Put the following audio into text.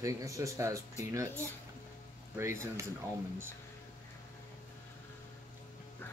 I think this just has peanuts, raisins, and almonds.